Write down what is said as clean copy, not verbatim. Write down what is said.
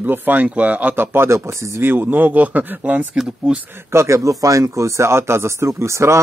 Bilo fajn, ko je ata padel pa si zvil nogo lanski dopust, kako je bilo fajn, ko se je ata zastrupil s hrano.